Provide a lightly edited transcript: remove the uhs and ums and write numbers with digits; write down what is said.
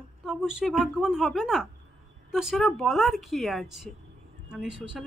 তো অবশ্যই ভাগ্যবান হবে না, তো সেটা বলার কি আছে? মানে সোশ্যাল।